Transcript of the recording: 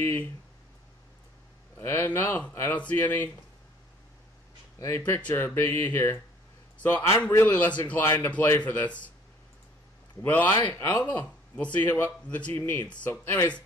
No, I don't see any picture of Big E here. So I'm really less inclined to play for this. Will I? I don't know. We'll see what the team needs. So anyways.